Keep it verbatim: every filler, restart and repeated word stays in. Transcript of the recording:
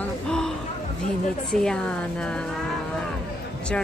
Veneziana.